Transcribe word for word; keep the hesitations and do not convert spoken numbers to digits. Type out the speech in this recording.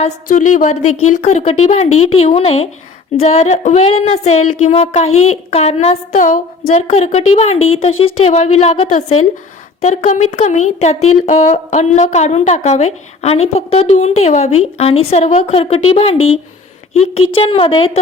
चुलीवर देखील खरकटी भांडी ठेवू नये. जर वेळ नसेल किंवा काही कारणास्तव जर खरकटी भांडी तशीच ठेवावी लागत असेल तर कमीत कमी त्यातील अन्न काढून टाकावे आणि फक्त धुवून ठेवावी आणि सर्व खरकटी भांडी ही किचनमध्ये.